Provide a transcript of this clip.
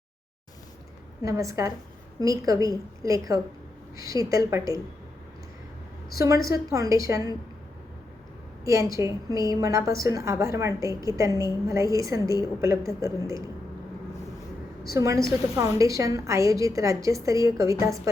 नमस्कार, मी कवी लेखक शीतल पाटील. सुमनसूत फाउंडेशन यांचे मी मनापासून आभार मानते की त्यांनी मला ही संधी उपलब्ध करून दिली. सुमनसूत फाउंडेशन आयोजित राज्यस्तरीय कविता.